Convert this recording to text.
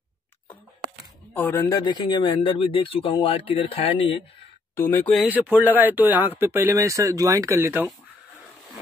और अंदर देखेंगे, मैं अंदर भी देख चुका हूँ, वायर किधर खाया नहीं है। तो मेरे को यहीं से फोड़ लगा है, तो यहाँ पे पहले मैं इसे ज्वाइंट कर लेता हूँ।